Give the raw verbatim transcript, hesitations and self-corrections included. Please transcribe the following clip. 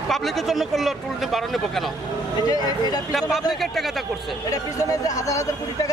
পাবলিকের জন্য করলে টোল ভাড়া নেবো কেন? এটা পাবলিকের টাকাটা করছে। এটা পিছনে যে হাজার হাজার কোটি টাকা।